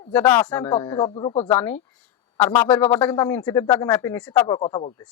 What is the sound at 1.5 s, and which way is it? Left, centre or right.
A man's voice, centre.